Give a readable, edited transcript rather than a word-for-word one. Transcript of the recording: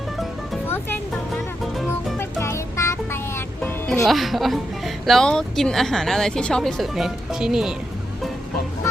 Frozen ตรงนั้นอะงงไปไกลตาแตกเลย เหรอ แล้วกินอาหารอะไรที่ชอบที่สุดในที่นี่